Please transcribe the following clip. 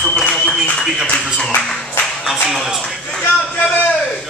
For putting up with me being up here for so long. I'll see y'all next week. Good job, Kevin!